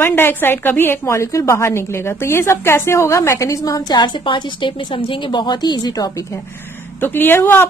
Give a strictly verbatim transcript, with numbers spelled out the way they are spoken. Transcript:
Dioxide का भी एक मॉलिक्यूल बाहर निकलेगा। तो ये सब कैसे होगा, मैकेनिज्म हम चार से पांच स्टेप में समझेंगे, बहुत ही इजी टॉपिक है। तो क्लियर हुआ?